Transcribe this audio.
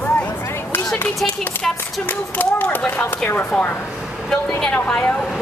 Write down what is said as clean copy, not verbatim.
We should be taking steps to move forward with healthcare reform, building an Ohio.